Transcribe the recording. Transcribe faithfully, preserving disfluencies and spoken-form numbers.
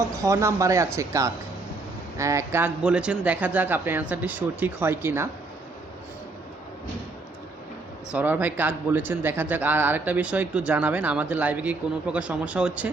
খ নাম্বারে আছে কাক। কাক বলেছেন, দেখা যাক আপনার অ্যান্সারটি সঠিক হয় কি না। সরোয়ার ভাই কাক বলেছেন, দেখা যাক। আর আরেকটা বিষয় একটু জানাবেন, আমাদের লাইভে কি কোনো প্রকার সমস্যা হচ্ছে?